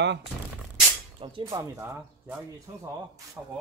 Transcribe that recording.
좀 찐빠입니다. 기화기 청소하고.